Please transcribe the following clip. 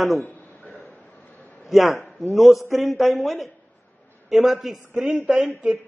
ત્યાં no screen time હોય ને, એમાંથી સ્ક્રીન ટાઈમ.